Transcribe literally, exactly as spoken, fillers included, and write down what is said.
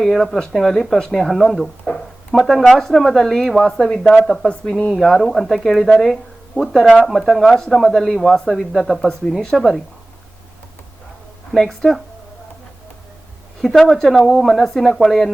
ಏಳು ಪ್ರಶ್ನೆಗಳಲ್ಲಿ ಪ್ರಶ್ನೆ ಹನ್ನೊಂದು, ಮತಂಗಾಶ್ರಮದಲ್ಲಿ ವಾಸವಿದ್ದ ತಪಸ್ವಿನಿ ಯಾರು ಅಂತ ಕೇಳಿದರೆ ಉತ್ತರ ಮತಂಗಾಶ್ರಮದಲ್ಲಿ ವಾಸವಿದ್ದ ತಪಸ್ವಿನಿ ಶಬರಿ. ನೆಕ್ಸ್ಟ್, ಹಿತವಚನವು ಮನಸ್ಸಿನ ಕೊಳೆಯನ್ನು.